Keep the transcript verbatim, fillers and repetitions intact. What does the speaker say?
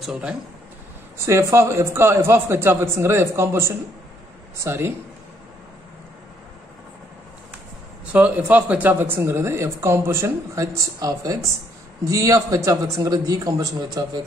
சொல்கிறேன். So f of f f of h of எக்ஸுங்கிறது f composition, sorry, so f of h of எக்ஸுங்கிறது f composition h of x, g of h of எக்ஸுங்கிறது G composition h of x.